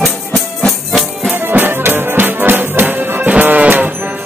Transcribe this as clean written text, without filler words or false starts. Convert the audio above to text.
(no speech)